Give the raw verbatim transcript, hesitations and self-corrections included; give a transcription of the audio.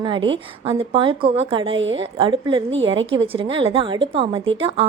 முன்னாடி அந்த பால்கோவா கடாயை அடுப்புலேருந்து இறக்கி வச்சுருங்க. அல்லது அடுப்பை அமர்த்திட்டு.